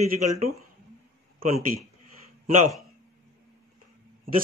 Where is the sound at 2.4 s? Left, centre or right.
Right.